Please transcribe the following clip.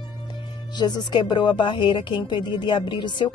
Jesus quebrou a barreira que impedia de abrir o seu